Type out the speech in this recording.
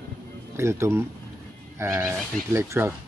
Ilitum intellectual.